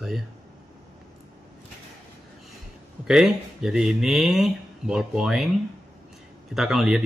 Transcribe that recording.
Saya. Oke, jadi ini ballpoint. Kita akan lihat.